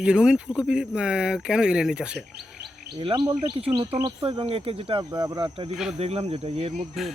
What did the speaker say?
যে রঙিন ফুলকপি কেন এলেন এই চাষে? এলাম বলতে কিছু নূতনত্ব এবং একে যেটা আমরা স্টাডি করে দেখলাম যেটা এর মধ্যে।